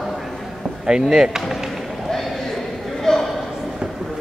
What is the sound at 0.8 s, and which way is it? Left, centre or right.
Speech, centre.